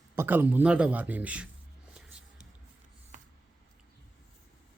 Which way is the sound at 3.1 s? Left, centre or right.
Right.